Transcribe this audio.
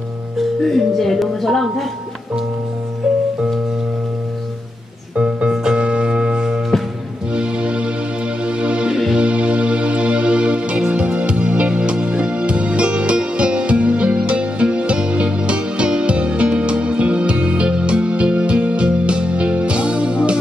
Ze lu ma sa lang the.